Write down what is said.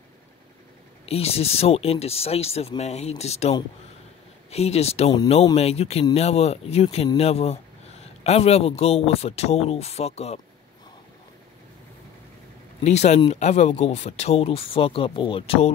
He's just so indecisive, man. He just don't know, man. You can never. I'd rather go with a total fuck up. At least I'd rather go with a total fuck up or a total.